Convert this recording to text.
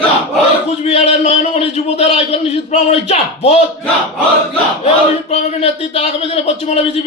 কুচবিহারের নয়নমণি যুবদের আইকন নিশীথ প্রামাণিক জিন্দাবাদ। এই নিশীথ প্রামাণিকের নেতৃত্বে আগামী দিনে পশ্চিমবাংলা বিজেপি।